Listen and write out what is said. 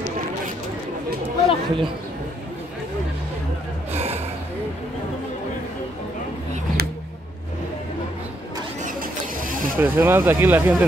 Impresionante aquí la gente.